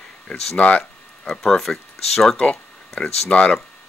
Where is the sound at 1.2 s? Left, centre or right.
Centre.